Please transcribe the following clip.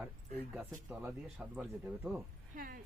আর এই গাছের তলা দিয়ে 7 বার যেতে হবে তো? হ্যাঁ।